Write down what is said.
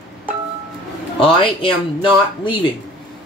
I am not leaving.